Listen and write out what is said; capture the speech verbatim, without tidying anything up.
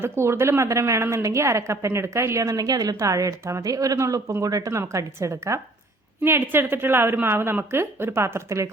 അത് കൂടുതൽ മധുരം വേണമെന്നുണ്ടെങ്കിൽ അരക്കപ്പന്നെ എടുക്കുക, ഇല്ലയെന്നുണ്ടെങ്കിൽ അതിലും താഴെ എടുത്താൽ മതി. ഒരു നുള്ളു ഉപ്പും കൂടെ ഇട്ട് നമുക്ക് അടിച്ചെടുക്കാം. ഇനി അടിച്ചെടുത്തിട്ടുള്ള ആ ഒരു മാവ് നമുക്ക് ഒരു പാത്രത്തിലേക്ക്